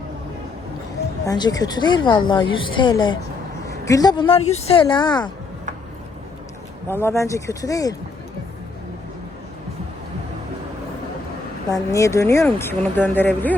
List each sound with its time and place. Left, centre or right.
1.2 s a woman's voice: centre
6.8 s a woman's voice: centre
11.7 s a woman's voice: centre